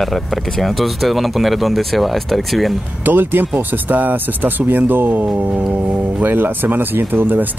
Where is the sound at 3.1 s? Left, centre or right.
Right.